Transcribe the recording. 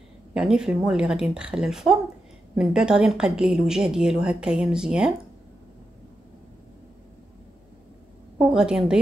يعني في ال moule اللي غادي ندخل للفرن. من بعد غادي نقاد ليه الوجه ديالو هكايا مزيان، وغادي نضيف.